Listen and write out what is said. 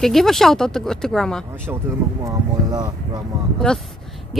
Okay, give a shout out to Grandma. I shout out to my grandma, Grandma. Just